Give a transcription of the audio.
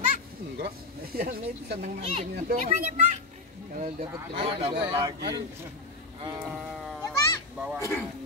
Enggak. Ya, ini seneng mancingnya doang. Kalau dapat gede dapat lagi. Bawaan.